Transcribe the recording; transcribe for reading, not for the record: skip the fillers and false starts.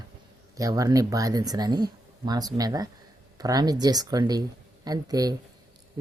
ఎవరిని బాధించనని మనసు మీద ప్రామిస్ చేసుకోండి, అంతే.